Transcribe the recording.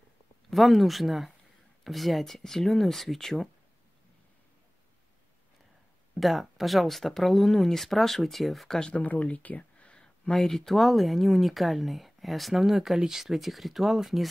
Вам нужно взять зеленую свечу. Да, пожалуйста, про Луну не спрашивайте в каждом ролике. Мои ритуалы, они уникальны. И основное количество этих ритуалов не